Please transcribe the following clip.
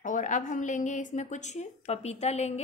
और अब हम लेंगे इसमें कुछ पपीता लेंगे।